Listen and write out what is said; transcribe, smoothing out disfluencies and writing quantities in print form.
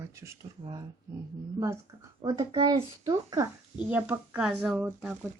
Бачу штурвал. Угу. Баска. Вот такая штука, я показывала вот так вот.